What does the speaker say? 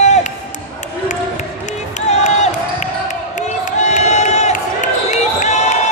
Defense! Defense! Defense!